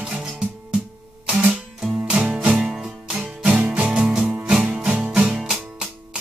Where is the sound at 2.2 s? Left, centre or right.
Centre.